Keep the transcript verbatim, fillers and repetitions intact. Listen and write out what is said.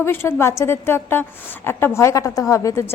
ভবিষ্যৎ, বাচ্চাদের তো একটা একটা ভয় কাটাতে হবে। তো।